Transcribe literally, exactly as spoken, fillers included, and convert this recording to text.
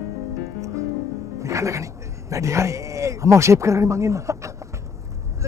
මේක අල්ලගනි. වැඩේ හරි. අම්මව ෂේප් කරගනි මං එන්නම්.